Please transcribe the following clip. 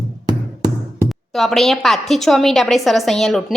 તો આપણે અહીંયા 5થી 6 મિનિટ આપણે સરસ અહીંયા લોટને